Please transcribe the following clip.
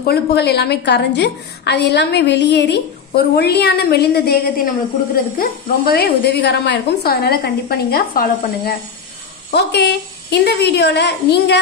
கொழுப்புகள் எல்லாமே கரைஞ்சு அது எல்லாமே வெளியேறி ஒரு ஒல்லியான மெலிந்த தேகத்தை நம்மளுக்கு கொடுக்கறதுக்கு ரொம்பவே உதவிகரமாக இருக்கும். ஸோ அதனால கண்டிப்பாக நீங்கள் ஃபாலோ பண்ணுங்க. ஓகே, இந்த வீடியோவில் நீங்கள்